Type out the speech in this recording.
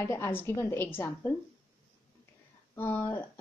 Has given the example.